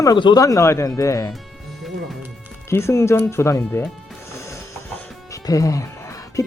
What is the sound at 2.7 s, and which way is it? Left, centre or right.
Speech, centre.